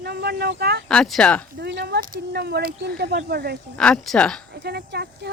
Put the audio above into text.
নম্বর নৌকা। আচ্ছা। 2 নম্বর, 3 নম্বর, এই তিনটে পরপর রয়েছে। আচ্ছা। এখানে চারটে।